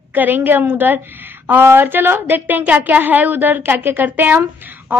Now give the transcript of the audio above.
करेंगे हम उधर। और चलो देखते हैं क्या क्या है उधर, क्या क्या करते हैं हम।